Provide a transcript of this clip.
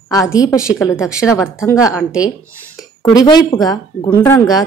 ఆ దీపశిఖలు దక్షిణవర్తంగా అంటే కుడివైపుగా గుండ్రంగా.